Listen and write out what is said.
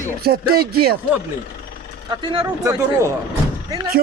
Це ти дід. Ходний. А ти на роботі. Це дорога. Ти на